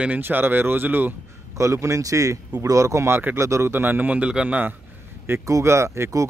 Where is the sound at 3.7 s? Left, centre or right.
Right.